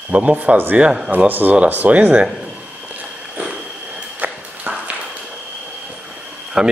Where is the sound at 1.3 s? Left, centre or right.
Right.